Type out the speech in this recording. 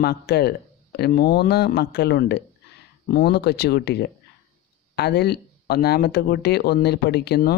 മക്കൾ, 3 മക്കളുണ്ട്, 3 കൊച്ചുകുട്ടികൾ. അതിൽ ഒന്നാമത്തെ കുട്ടി ഒന്നിൽ പഠിക്കുന്നു.